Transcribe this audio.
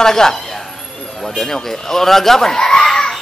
Olahraga? Badannya oke. Olahraga apa nih?